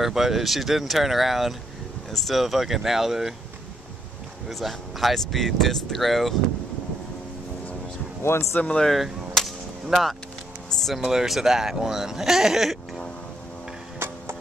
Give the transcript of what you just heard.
But she didn't turn around and still fucking nailed her. It was a high-speed disc throw. One similar, not similar to that one.